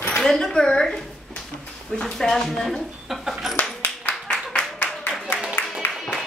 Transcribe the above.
Linda Bird. Would you stand, Linda?